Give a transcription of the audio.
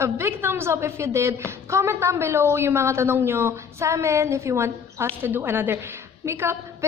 A big thumbs up if you did. Comment down below yung mga tanong nyo sa amin if you want us to do another makeup.